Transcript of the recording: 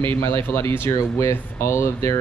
Made my life a lot easier with all of their